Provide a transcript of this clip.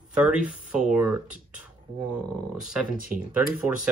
34 to 17. 34 to